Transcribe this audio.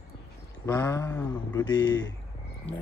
ว้าว ดูดี